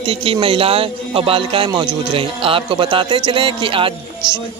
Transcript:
की महिलाएं और बालिकाएं मौजूद रहीं। आपको बताते चलें कि आज।